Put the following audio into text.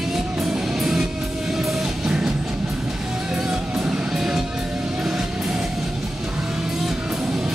(no speech)